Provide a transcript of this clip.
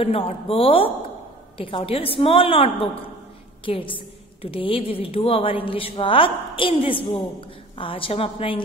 Notebook. Take out your small notebook. Kids, today we will do our English work in this book. आज हम अपना